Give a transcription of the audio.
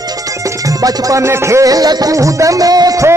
बचपन खेल कूद में खो।